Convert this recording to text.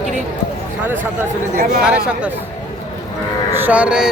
27.5 হলে দিয়ে। 27.5, সাড়ে।